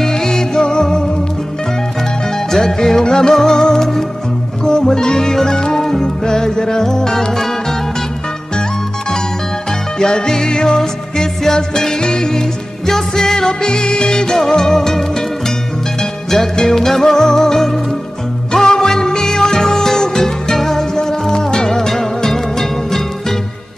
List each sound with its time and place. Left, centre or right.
0.0 s music: centre
2.3 s music: centre
9.9 s music: centre